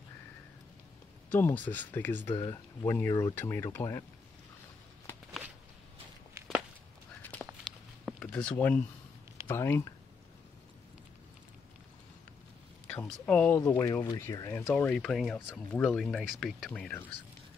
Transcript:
It's almost as thick as the 1-year-old tomato plant. But this one vine comes all the way over here, and it's already putting out some really nice big tomatoes.